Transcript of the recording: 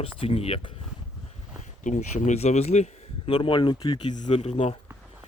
Ніяк. Тому що ми завезли нормальну кількість зерна.